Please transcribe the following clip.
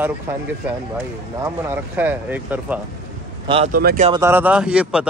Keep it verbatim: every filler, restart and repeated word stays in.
शाहरुख खान के फैन भाई, नाम बना रखा है एक तरफा। हाँ तो मैं क्या बता रहा था, ये पता।